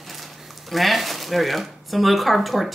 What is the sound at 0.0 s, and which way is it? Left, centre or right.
Speech, centre.